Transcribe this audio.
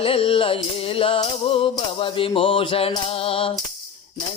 ఏలావు భవ విమోచన.